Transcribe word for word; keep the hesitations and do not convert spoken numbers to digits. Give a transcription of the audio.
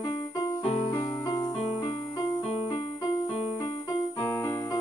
(no speech)